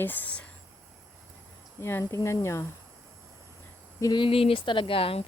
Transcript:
Yan, tingnan nyo. Nililinis talaga ang